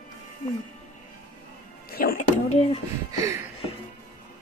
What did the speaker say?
Yo me.